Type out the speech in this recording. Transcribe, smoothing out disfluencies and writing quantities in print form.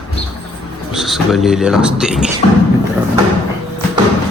असं सगळं लिहिलेलं असते मित्रांनो.